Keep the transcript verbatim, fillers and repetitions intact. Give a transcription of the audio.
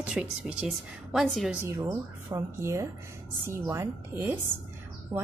Matrix, which is one zero zero. From here, C one is one.